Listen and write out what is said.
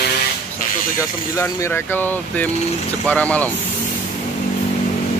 139 Miracle tim Jepara Malam.